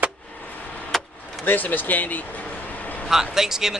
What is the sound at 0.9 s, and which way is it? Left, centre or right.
Vehicle, centre.